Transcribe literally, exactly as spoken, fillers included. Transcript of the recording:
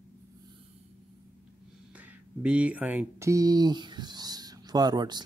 B I T forward.